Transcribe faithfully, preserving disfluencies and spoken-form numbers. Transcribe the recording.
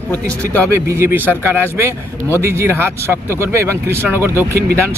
প্রতিষ্ঠিত হবে, বিজেপি সরকার আসবে, মোদিজির হাত শক্ত করবে এবং কৃষ্ণনগর দক্ষিণ বিধান।